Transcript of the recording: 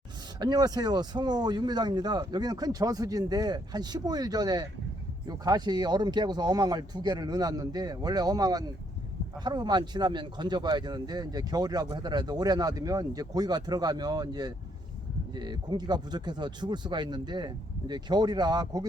안녕하세요. 성호 육묘장입니다. 여기는 큰 저수지인데 한 15일 전에 요 가시 얼음 깨고서 어망을 두 개를 넣어놨는데, 원래 어망은 하루만 지나면 건져봐야 되는데 이제 겨울이라고 하더라도 오래 놔두면 이제 고기가 들어가면 이제 공기가 부족해서 죽을 수가 있는데, 이제 겨울이라 고기